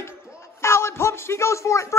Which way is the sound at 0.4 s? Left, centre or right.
Left.